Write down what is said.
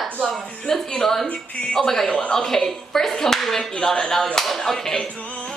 That's E'Dawn. Oh my god, Yowon. Okay, first coming with E'Dawn and now Yowon. Okay.